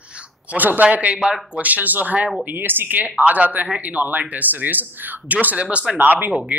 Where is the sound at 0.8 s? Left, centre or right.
Right.